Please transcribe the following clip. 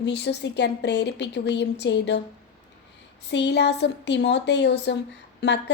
വിശ്വസിക്കാൻ പ്രേരിപ്പിക്കുകയും ചെയ്തു. സീലാസും തിമൊഥെയൊസും.